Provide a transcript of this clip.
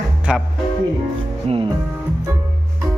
ครับ นี่ อืม